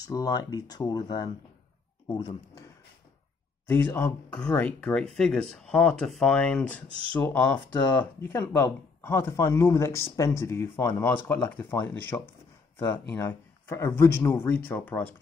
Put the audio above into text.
Slightly taller than all of them. These are great, great figures. Hard to find, sought after. You can, well, hard to find, normally they're expensive if you find them. I was quite lucky to find it in the shop for, you know, for original retail price.